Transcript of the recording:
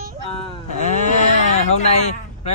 À, hôm nay.